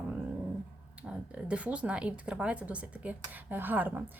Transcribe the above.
дифузна і відкривається досить таки гарно.